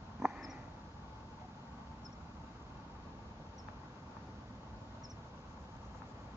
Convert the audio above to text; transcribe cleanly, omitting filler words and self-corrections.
(no speech)